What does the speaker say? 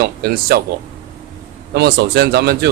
用跟效果。那么首先咱们就。